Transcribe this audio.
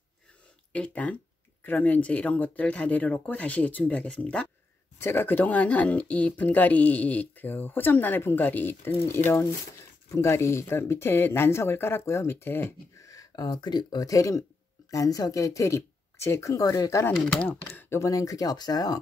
일단 그러면 이제 이런 것들을 다 내려놓고 다시 준비하겠습니다. 제가 그동안 한 이 분갈이, 그 호접란의 분갈이 뜬 이런 분갈이, 그러니까 밑에 난석을 깔았고요. 밑에 그리고 대립, 난석의 대립 제일 큰 거를 깔았는데요. 요번엔 그게 없어요.